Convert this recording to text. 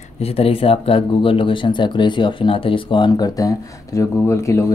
इसी तरीके से आपका Google location accuracy option आता है, जिसको ऑन करते हैं तो जो गूगल की